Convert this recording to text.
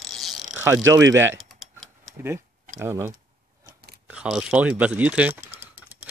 Call Joey back. He did? I don't know. Call his phone, he busted U-turn.